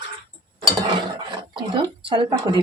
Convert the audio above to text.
ಇದು ಸ್ವಲ್ಪ ಕುದಿ.